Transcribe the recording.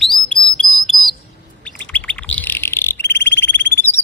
(no speech)